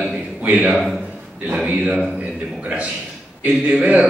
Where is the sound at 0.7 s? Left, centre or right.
Centre.